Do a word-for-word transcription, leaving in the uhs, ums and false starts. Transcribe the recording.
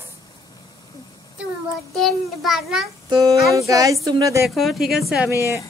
তো গাইজ তোমরা দেখো, ঠিক আছে, আমি।